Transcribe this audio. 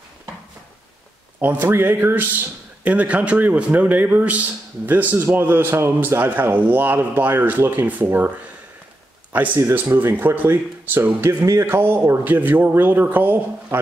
On 3 acres in the country with no neighbors, this is one of those homes that I've had a lot of buyers looking for. I see this moving quickly, so give me a call or give your realtor a call.